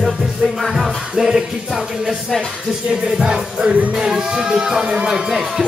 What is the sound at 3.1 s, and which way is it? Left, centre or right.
Speech, right.